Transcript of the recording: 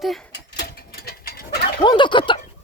Ти. Вон до кота.